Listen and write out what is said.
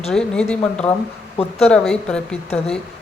நீதிமன்றம் உத்தரவை பிறப்பித்தது.